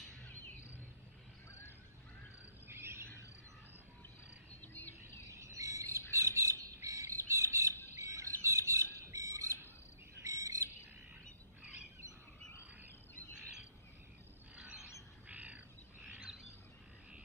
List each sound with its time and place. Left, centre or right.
2.7 s a sound: right
4.6 s a sound: left
5.3 s cricket: right
6.1 s squawk: right
8.0 s bird: right
14.5 s mechanisms: right
15.2 s bird: right